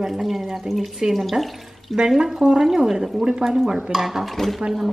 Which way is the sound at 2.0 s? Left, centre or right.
Centre.